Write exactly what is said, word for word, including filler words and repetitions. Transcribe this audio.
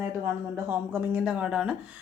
കാണുന്നുണ്ട്. ഹോം കമ്മിങ്ങിന്റെ കാർഡാണ്.